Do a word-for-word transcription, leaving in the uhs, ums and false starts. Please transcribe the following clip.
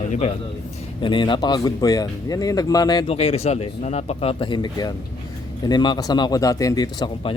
Di ba yan? Yan yung napaka good boy yan. Yan yung nagmana yan doon kay Rizal eh, na napakatahimik yan. Yan yung mga kasama ko dati yan dito sa kumpanya.